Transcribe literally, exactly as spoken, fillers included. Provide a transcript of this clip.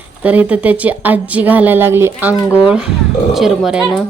तर इथं त्याची आजी घालायला लागली आंघोळ चिरमुऱ्यानं.